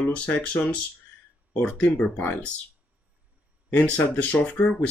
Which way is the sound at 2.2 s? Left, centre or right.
Left.